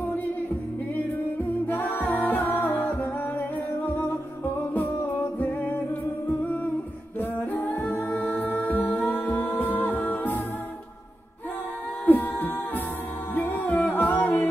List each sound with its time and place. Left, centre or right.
1.7 s music: left
6.2 s humming: left
7.2 s a capella: left
12.1 s music: left